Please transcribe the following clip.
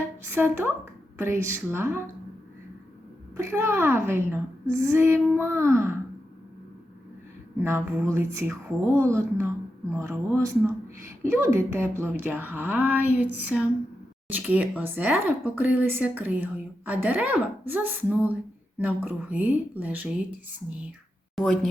В садок прийшла, правильно, зима. На вулиці холодно, морозно, люди тепло вдягаються. Річки, озера покрилися кригою, а дерева заснули. Навкруги лежить сніг. Сьогодні.